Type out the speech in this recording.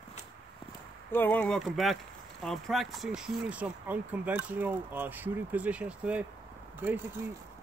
Hello everyone, welcome back. I'm practicing shooting some unconventional shooting positions today. Basically,